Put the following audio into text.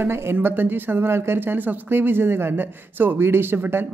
85% ആൾക്കാർ channel subscribe ചെയ്ത് കാണുന്നത്. സോ വീഡിയോ ഇഷ്ടപ്പെട്ടാൽ